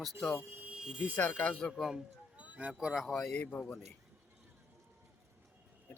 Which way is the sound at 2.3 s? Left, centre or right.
Centre.